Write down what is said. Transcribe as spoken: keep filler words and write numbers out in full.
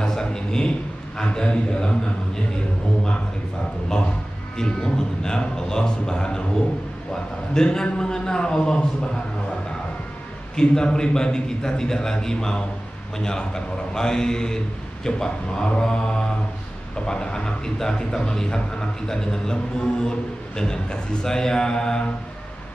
Bahasan ini ada di dalam namanya ilmu ma'rifatullah, ilmu mengenal Allah Subhanahu wa Ta'ala. Dengan mengenal Allah Subhanahu wa Ta'ala, kita pribadi kita tidak lagi mau menyalahkan orang lain, cepat marah kepada anak kita. Kita melihat anak kita dengan lembut, dengan kasih sayang.